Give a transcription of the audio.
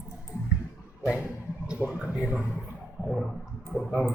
ഇത് കൊടുക്കേണ്ടിയിരുന്നു, കൊടുക്കാൻ.